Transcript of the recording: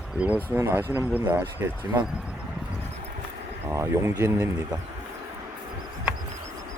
이곳은 아시는 분들 아시겠지만 용진입니다.